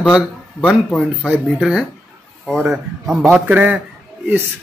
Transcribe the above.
लगभग 1.5 मीटर है। और हम बात करें इस